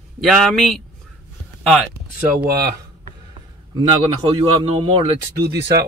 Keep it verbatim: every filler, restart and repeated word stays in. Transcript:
Yeah, me. All right, so uh, I'm not gonna hold you up no more. Let's do this out.